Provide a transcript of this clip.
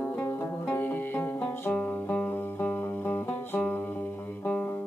(no speech)